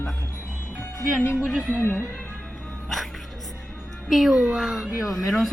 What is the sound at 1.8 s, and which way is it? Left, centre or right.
Speech, left.